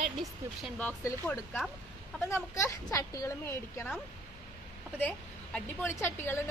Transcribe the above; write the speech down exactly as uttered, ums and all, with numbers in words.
Description ബോക്സിൽ കൊടുക്കാം. അപ്പം നമുക്ക് ചട്ടികൾ മേടിക്കണം. അപ്പോൾ ദേ അടിപൊളി ചട്ടികളുണ്ട്.